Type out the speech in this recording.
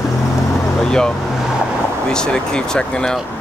But yo, be sure to keep checking out.